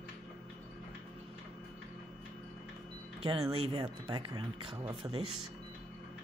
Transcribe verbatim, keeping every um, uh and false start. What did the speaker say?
Gonna leave out the background colour for this.